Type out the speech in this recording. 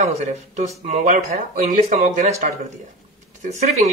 हूँ सिर्फ, तो मोबाइल उठाया और इंग्लिश का मॉक देना स्टार्ट कर दिया, सिर्फ।